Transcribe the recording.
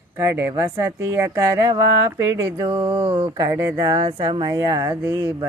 ಕಡೆ ವಸತಿಯ ಕರವ ಪಿಡಿದು ಕಡೆದ ಸಮಯದಿ.